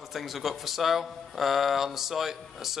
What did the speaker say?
Things we've got for sale on the site.